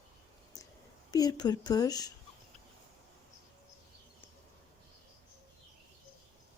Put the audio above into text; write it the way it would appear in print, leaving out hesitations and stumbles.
Bir pırpır.